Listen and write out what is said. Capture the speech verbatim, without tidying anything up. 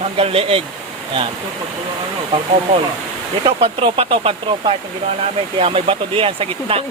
Hanggang leeg. Ayan. Pang-couple. Ito, pantropa to, pantropa. Itong ginawa namin. Kaya may bato diyan sa gitna.